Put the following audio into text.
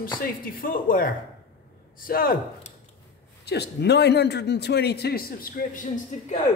Safety footwear. So, just 922 subscriptions to go.